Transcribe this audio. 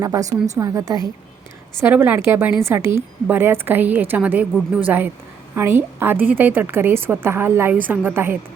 मनापासून स्वागत आहे. सर्व लाडक्या बहिणींसाठी बऱ्याच काही याच्यामध्ये गुड न्यूज आहेत आणि आदितीताई तटकरे स्वतः लाईव्ह सांगत आहेत.